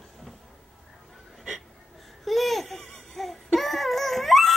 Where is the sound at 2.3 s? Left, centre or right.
Centre.